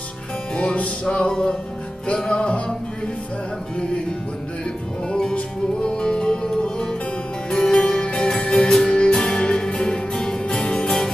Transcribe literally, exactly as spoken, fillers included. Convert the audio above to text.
More solid than a hungry family when they pause for.